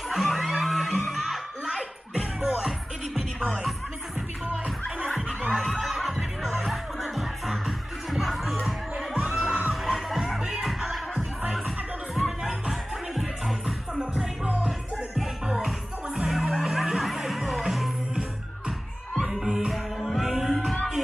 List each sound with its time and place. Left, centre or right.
0.1 s music: centre
5.5 s snicker: centre
5.9 s music: centre
9.2 s music: right
9.9 s music: centre
13.1 s music: centre
15.1 s music: centre
19.1 s music: centre
19.4 s music: centre
19.7 s music: centre